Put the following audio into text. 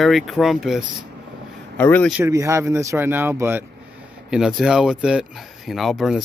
Merry Krampus. I really shouldn't be having this right now, but you know, to hell with it. You know, I'll burn this.